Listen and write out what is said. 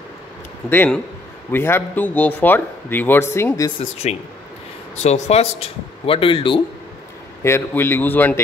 Then we have to go for reversing this string. So first what we will do here, we'll use one.